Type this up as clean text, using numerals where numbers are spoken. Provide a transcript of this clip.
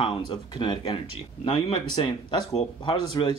Pounds of kinetic energy. Now you might be saying, that's cool, but how does this relate